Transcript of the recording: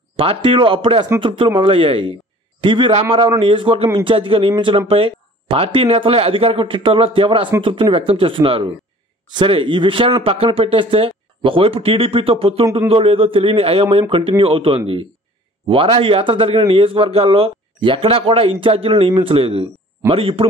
పార్టీలో అప్పుడే అసంతృప్తులు మొదలయ్యాయి. టీవీ రామారావును నియోజకవర్గం ఇన్ఛార్జిగా నియమించడంపై పార్టీ నేతలే అధికారిక ట్విట్టర్లో తీవ్ర అసంతృప్తిని వ్యక్తం చేస్తున్నారు. సరే, ఈ విషయాలను పక్కన పెట్టేస్తే ఒకవైపు టీడీపీతో పొత్తుంటుందో లేదో తెలియని అయోమయం కంటిన్యూ అవుతోంది. వారాహి యాత్ర జరిగిన నియోజకవర్గాల్లో ఎక్కడా కూడా ఇన్ఛార్జీలను నియమించలేదు. మరి ఇప్పుడు